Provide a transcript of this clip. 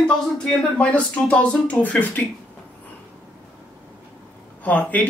300 minus 2250. हाँ,